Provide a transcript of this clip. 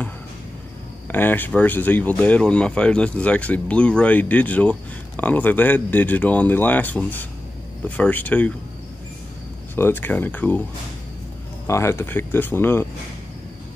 Ash versus Evil Dead, one of my favorites. This is actually Blu-ray digital. I don't think they had digital on the last ones, the first two. So that's kind of cool. I'll have to pick this one up.